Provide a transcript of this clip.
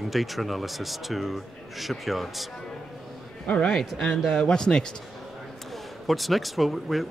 Data analysis to shipyards. All right, and what's next? What's next? Well,